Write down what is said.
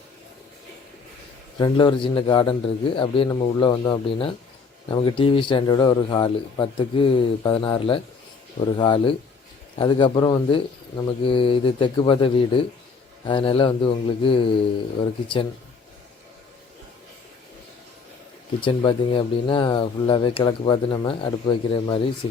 ஃப்ரண்டில் ஒரு சின்ன கார்டன் இருக்குது. அப்படியே நம்ம உள்ளே வந்தோம் அப்படின்னா நமக்கு டிவி ஸ்டாண்டோட ஒரு ஹாலு, 10க்கு 16இல் ஒரு ஹாலு. அதுக்கப்புறம் வந்து நமக்கு இது தெற்கு பார்த்த வீடு. அதனால் வந்து உங்களுக்கு ஒரு கிச்சன். கிச்சன் பார்த்திங்க அப்படின்னா ஃபுல்லாகவே கிழக்கு பார்த்து நம்ம அடுப்பு வைக்கிற மாதிரி.